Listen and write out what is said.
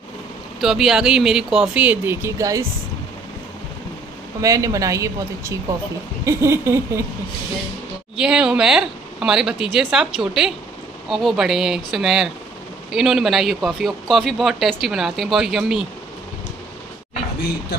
तो अभी आ गई मेरी कॉफ़ी, ये देखिए गाइस, उमैर ने बनाई है बहुत अच्छी कॉफ़ी। ये है उमैर, हमारे भतीजे साहब छोटे, और वो बड़े हैं सुमैर। इन्होंने बनाई है कॉफ़ी, और कॉफ़ी बहुत टेस्टी बनाते हैं, बहुत यम्मी। अभी।